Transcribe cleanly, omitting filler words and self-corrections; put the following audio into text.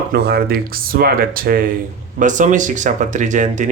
આપનું હાર્દિક સ્વાગત છે. 200મી શિક્ષાપત્રી જયંતિની.